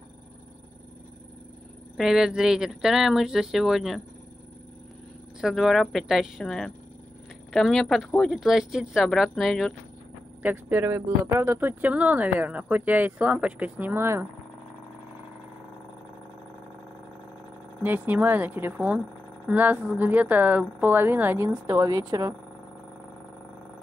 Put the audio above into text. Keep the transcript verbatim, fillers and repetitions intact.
Привет, зритель. Вторая мышь за сегодня. Со двора притащенная. Ко мне подходит, ластится, обратно идет. Как с первой было. Правда, тут темно, наверное. Хоть я и с лампочкой снимаю. Я снимаю на телефон. У нас где-то половина одиннадцатого вечера.